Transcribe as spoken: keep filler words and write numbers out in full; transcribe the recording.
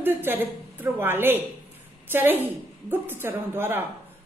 चरित्र वाले चरही गुप्तचरों द्वारा।